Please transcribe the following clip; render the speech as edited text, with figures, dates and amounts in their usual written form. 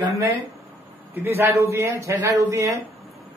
घन में कितनी साइड होती है? 6 साइड होती हैं।